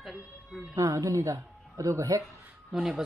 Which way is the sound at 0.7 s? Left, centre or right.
Right.